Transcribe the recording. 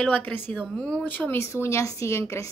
Pelo ha crecido mucho, mis uñas siguen creciendo.